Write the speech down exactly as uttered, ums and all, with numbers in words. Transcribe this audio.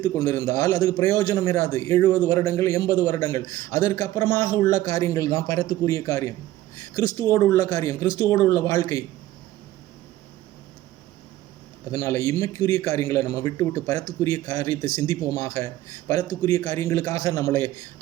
கொண்டிருந்தால் அதுக்கு பிரயோஜனம் இராது. எழுபது வருடங்கள், எண்பது வருடங்கள், அதற்கப்புறமாக உள்ள காரியங்கள் தான் பரத்துக்குரிய காரியம், கிறிஸ்துவோடு உள்ள காரியம், கிறிஸ்துவோடு உள்ள வாழ்க்கை. அதனால இம்மைக்குரிய காரியங்களை நம்ம விட்டு விட்டு பரத்துக்குரிய காரியத்தை சிந்திப்போமாக. பரத்துக்குரிய காரியங்களுக்காக நம்மளை.